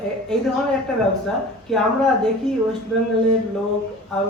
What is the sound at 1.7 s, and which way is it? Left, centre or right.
Speech, centre.